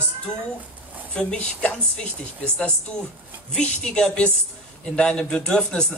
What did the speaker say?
Dass du für mich ganz wichtig bist, dass du wichtiger bist in deinen Bedürfnissen.